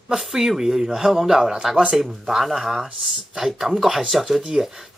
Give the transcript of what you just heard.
乜 Fury 啊，原來香港都有啦，大家四門版啦吓，係感覺係削咗啲嘅。